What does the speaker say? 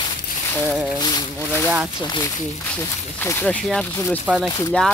Un ragazzo che si è trascinato sulle spalle anche gli altri.